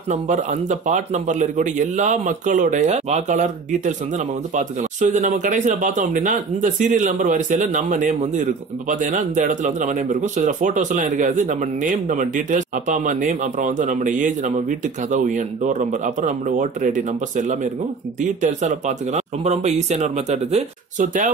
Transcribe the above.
Number, அந்த part நம்பர்ல இருக்கக்கூடிய எல்லா மக்களுடைய வாக்காளர் டீடைல்ஸ் வந்து நம்ம வந்து பாத்துக்கலாம். சோ இதை நம்ம கடைசியில பார்த்தோம் அப்படின்னா இந்த சீரியல் நம்பர் வரிசையில நம்ம நேம் வந்து இருக்கும். இப்ப பாத்தீங்கன்னா இந்த இடத்துல வந்து நம்ம நேம் இருக்கும். சோ இதுல போட்டோஸ் எல்லாம் இருக்காது. நம்ம நேம், நம்ம டீடைல்ஸ், அப்பா அம்மா நேம், அப்புறம் வந்து நம்மளோட ஏஜ், நம்ம வீட்டு கதவு எண், டோர் நம்பர், அப்புறம் நம்மளோட voter ID numbers எல்லாமே இருக்கும். டீடைல்ஸ் அதில் பாத்துக்கலாம். ரொம்ப ரொம்ப ஈஸியான ஒரு மெத்தட் இது. சோ தேவை.